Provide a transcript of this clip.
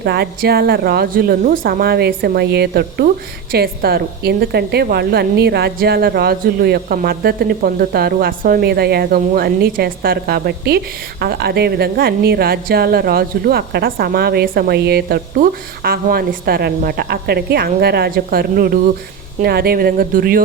రాజ్యాల రాజులను సమావేశమయ్యేటట్టు చేస్తారు. ఎందుకంటే వాళ్ళు అన్ని రాజ్యాల రాజుల యొక్క మద్దతుని పొందుతారు, అశ్వమేధ యాగము అన్నీ చేస్తారు కాబట్టి అదేవిధంగా అన్ని రాజ్యాల రాజులు అక్కడ సమావేశమయ్యేటట్టు ఆహ్వానిస్తారనమాట. అక్కడికి అంగరాజ కర్ణుడు, అదేవిధంగా.